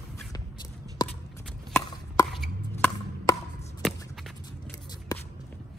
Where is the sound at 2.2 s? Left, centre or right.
Centre.